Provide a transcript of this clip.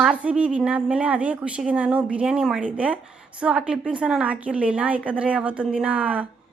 RCB win ಆದಮೇಲೆ ಅದೇ ಖುಷಿಗೆ ನಾನು ಬಿರಿಯಾನಿ ಮಾಡಿದ್ದೆ. ಸೊ ಆ ಕ್ಲಿಪ್ಪಿಂಗ್ಸನ್ನ ನಾನು ಹಾಕಿರಲಿಲ್ಲ, ಯಾಕಂದರೆ ಅವತ್ತೊಂದು ದಿನ.